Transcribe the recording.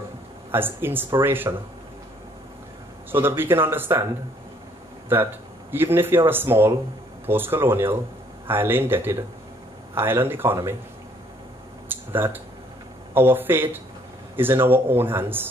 As inspiration, so that we can understand that even if you're a small, post-colonial, highly indebted island economy, that our fate is in our own hands.